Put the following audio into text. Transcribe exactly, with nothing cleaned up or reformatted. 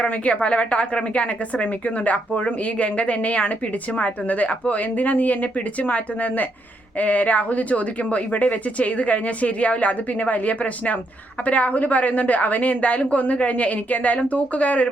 ആക്രമിക്കുക, പലവട്ടം ആക്രമിക്കാനൊക്കെ ശ്രമിക്കുന്നുണ്ട്. അപ്പോഴും ഈ ഗംഗ തന്നെയാണ് പിടിച്ചു മാറ്റുന്നത്. അപ്പോൾ എന്തിനാ നീ എന്നെ പിടിച്ചു മാറ്റുന്നതെന്ന് രാഹുൽ ചോദിക്കുമ്പോൾ ഇവിടെ വെച്ച് ചെയ്തു കഴിഞ്ഞാൽ ശരിയാവില്ല, അത് പിന്നെ വലിയ പ്രശ്നം. അപ്പോൾ രാഹുൽ പറയുന്നുണ്ട്, അവനെ എന്തായാലും കൊന്നു കഴിഞ്ഞാൽ എനിക്ക് എന്തായാലും തൂക്കുകയറൊരു.